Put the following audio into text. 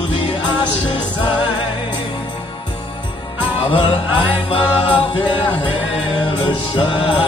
Die Asche sein, aber einmal auf der helle Schein.